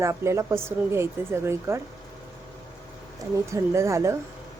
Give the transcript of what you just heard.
आपल्याला पसरून घ्यायचं सगळीकड आणि थंड झालं.